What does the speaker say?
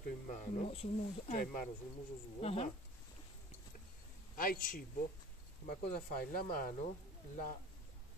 In mano, Sul muso. Cioè in mano sul muso suo, ma hai cibo, ma cosa fai? La mano la